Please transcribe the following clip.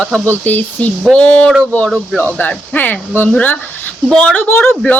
কথা বলতে এসেছি বড় বড় ব্লগার। হ্যাঁ বন্ধুরা, বড় বড়।